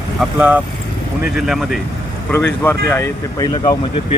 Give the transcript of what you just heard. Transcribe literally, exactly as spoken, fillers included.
आपला पुणे जिल्ह्यामध्ये प्रवेशद्वार जे आहे ते पहिलं गाव म्हणजे.